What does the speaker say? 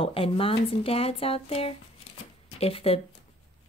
And moms and dads out there, if the